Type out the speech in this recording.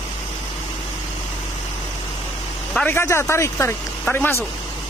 Tarik aja, tarik, tarik, tarik masuk.